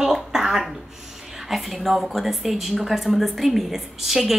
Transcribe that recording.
Lotado. Aí eu falei, não, vou acordar cedinho, que eu quero ser uma das primeiras. Cheguei.